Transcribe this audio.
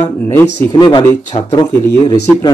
नए सीखने वाले छात्रों के लिए।